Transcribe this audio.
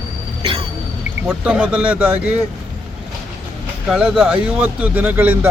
ಮೊಟ್ಟ ಮೊದಲನೇದಾಗಿ ಕಳೆದ 50 ದಿನಗಳಿಂದ.